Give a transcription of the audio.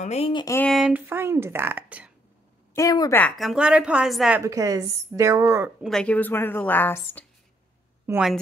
And find that. And we're back. I'm glad I paused that because there were, like, it was one of the last ones.